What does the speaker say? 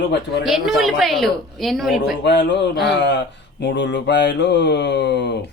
పచ్చిమిరపకాయలు, ఎన్ని ఉల్లిపాయలు? ఎన్ని మూడు ఉల్లిపాయలు? ఉల్లిపాయలు, 3 ఉల్లిపాయలు.